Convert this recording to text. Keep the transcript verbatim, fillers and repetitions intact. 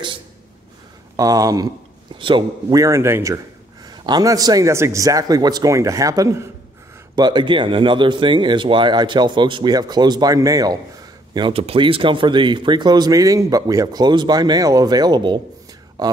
Um, so we are in danger. I'm not saying that's exactly what's going to happen, but again, another thing is why I tell folks we have closed by mail. You know, to please come for the pre-close meeting, but we have closed by mail available.